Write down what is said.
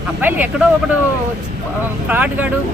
అబ్బాయిలు ఎక్కడో ఒకడు ఫ్రాడ్ గాడు.